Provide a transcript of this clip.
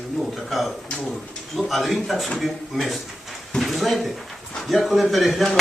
Ну, така, ну, але він так собі мислить. Ви знаєте, я коли переглянув.